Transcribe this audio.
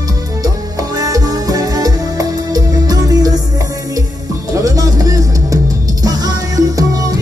No puedo creer que te olvidaste de mí. Los demás dice.